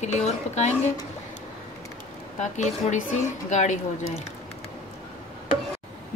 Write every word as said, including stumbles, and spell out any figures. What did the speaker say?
के लिए और पकाएंगे ताकि ये थोड़ी सी गाढ़ी हो जाए।